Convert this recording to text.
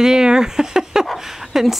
There. And